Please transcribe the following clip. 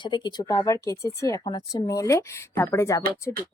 সাথে কিছুটা আবার কেচেছি, এখন হচ্ছে মেলে তারপরে যাবো হচ্ছে।